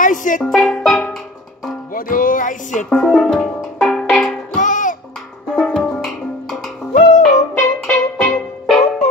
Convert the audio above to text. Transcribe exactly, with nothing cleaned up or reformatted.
I sit? What do I sit? Whoa.